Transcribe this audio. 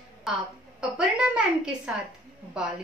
आप अपर्णा मैम के साथ बाल।